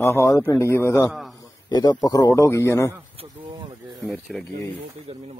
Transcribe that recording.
آہو، آہ تے بھنڈی ایہہ تاں پکھروٹ ہو گئی اے نا۔ مرچ لگی ہوئی۔